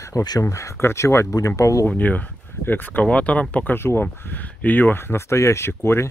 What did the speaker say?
В общем, корчевать будем павловнию экскаватором. Покажу вам ее настоящий корень.